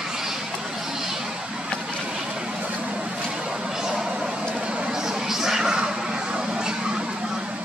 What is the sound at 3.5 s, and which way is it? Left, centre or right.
Vehicle, centre.